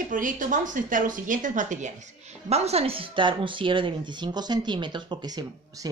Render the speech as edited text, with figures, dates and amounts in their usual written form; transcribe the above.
Proyecto vamos a necesitar los siguientes materiales. Vamos a necesitar un cierre de 25 centímetros porque se